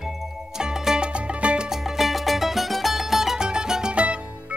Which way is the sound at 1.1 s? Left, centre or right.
Right.